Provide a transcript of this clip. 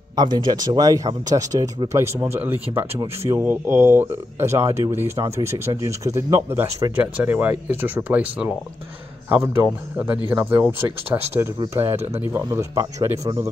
Have the injectors away, have them tested, replace the ones that are leaking back too much fuel, or as I do with these 936 engines, because they're not the best for injectors anyway, is just replace the lot. Have them done, and then you can have the old six tested, repaired, and then you've got another batch ready for another.